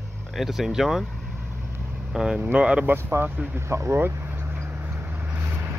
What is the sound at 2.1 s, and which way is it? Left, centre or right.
Speech, centre.